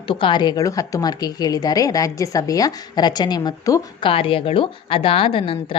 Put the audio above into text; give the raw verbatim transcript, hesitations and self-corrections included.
ಮತ್ತು ಕಾರ್ಯಗಳು ಹತ್ತು ಮಾರ್ಕಿಗೆ ಕೇಳಿದ್ದಾರೆ. ರಾಜ್ಯಸಭೆಯ ರಚನೆ ಮತ್ತು ಕಾರ್ಯಗಳು. ಅದಾದ ನಂತರ.